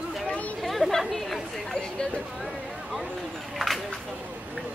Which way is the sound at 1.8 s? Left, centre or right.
Centre.